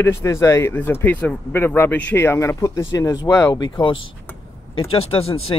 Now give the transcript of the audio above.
Notice there's a piece of bit of rubbish here. I'm going to put this in as well because it just doesn't seem.